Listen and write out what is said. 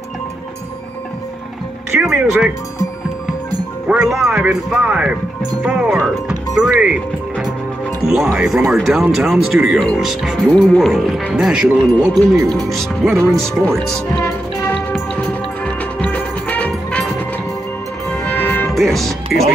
Cue music. We're live in 5, 4, 3. Live from our downtown studios, your world, national and local news, weather and sports. This is the